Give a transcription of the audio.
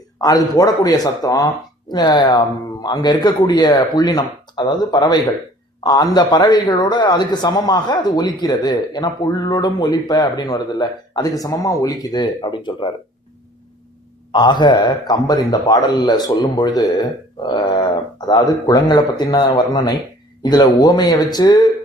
அது போடக்கூடிய சத்தம் அங்க இருக்கக்கூடிய புள்ளினம், அதாவது பறவைகள், அந்த பறவைகளோட அதுக்கு சமமாக அது ஒலிக்கிறது. ஏன்னா புல்லோடும் ஒலிப்ப அப்படின்னு வருது இல்ல, அதுக்கு சமமா ஒலிக்குது அப்படின்னு சொல்றாரு. ஆக கம்பர் இந்த பாடல்ல சொல்லும் பொழுது, அதாவது குளங்களை பத்தின வர்ணனை, இதுல உவமையை வச்சு.